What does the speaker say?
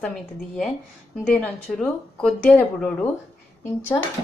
ಸಮೇತ ದಿಯೆ. ಇಂದೇನೊಂಚೂರು ಕೊದ್ಯರೆ ಬುಡೋಡು ಇಂಚ.